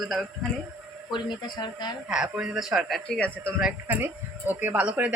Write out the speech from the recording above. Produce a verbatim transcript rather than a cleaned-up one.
দাও একটুখানি। পরিণীতা সরকার। হ্যাঁ, পরিণীতা সরকার, ঠিক আছে। তোমরা একটুখানি ওকে ভালো করে।